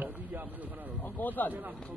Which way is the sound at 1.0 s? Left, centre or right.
Left.